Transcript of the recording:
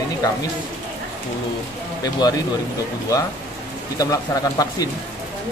Ini Kamis 10 Februari 2022 kita melaksanakan vaksin.